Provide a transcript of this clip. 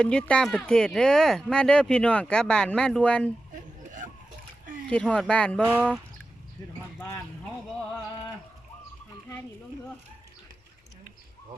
อยู่ต่างประเทศเด้อ มาเด้อพี่น้อง กลับบ้านมาด่วน คิดฮอดบ้านบ่ คิดฮอดบ้านเฮาบ่ ทำท่านี้ลงเด้อ